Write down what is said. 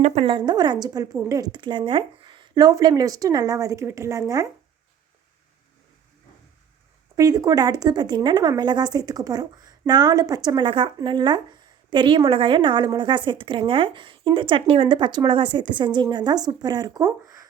சின்ன பல்லாக இருந்தால் ஒரு 5 பல் பூண்டு எடுத்துக்கலாங்க. லோ ஃப்ளேமில் வச்சுட்டு நல்லா வதக்கி விட்டுடலாங்க. இப்போ இது கூட அடுத்தது பார்த்திங்கன்னா நம்ம மிளகாய் சேர்த்துக்க போகிறோம். 4 பச்சை மிளகாய், நல்லா பெரிய மிளகாயை 4 மிளகா சேர்த்துக்கிறேங்க. இந்த சட்னி வந்து பச்சை மிளகா சேர்த்து செஞ்சிங்கன்னா தான் சூப்பராக இருக்கும்.